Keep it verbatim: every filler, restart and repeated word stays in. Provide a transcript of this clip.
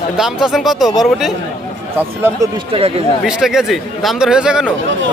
দাম চাচ্ছেন কত বরবটি? চাচ্ছিলাম তো বিশ টাকা কেজি। বিশ টাকা কেজি। দাম দর হয়েছে কেন?